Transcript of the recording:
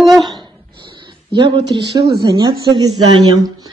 Я вот решила заняться вязанием.